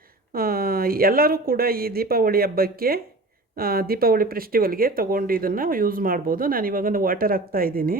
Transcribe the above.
ಎಲ್ಲರೂ ಕೂಡ ಈ ದೀಪಾವಳಿ ಹಬ್ಬಕ್ಕೆ, ದೀಪಾವಳಿ ಫೆಸ್ಟಿವಲ್ಗೆ ತೊಗೊಂಡು ಇದನ್ನು ಯೂಸ್ ಮಾಡ್ಬೋದು. ನಾನು ಇವಾಗ ವಾಟರ್ ಹಾಕ್ತಾಯಿದ್ದೀನಿ.